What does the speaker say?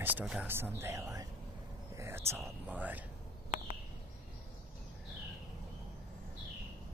I still got some daylight. Yeah, it's all mud.